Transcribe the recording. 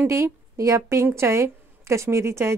T या pink चाय, कश्मीरी चाय।